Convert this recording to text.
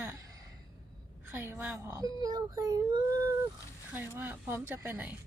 ใครว่าพร้อม ใครว่าพร้อมจะไปไหน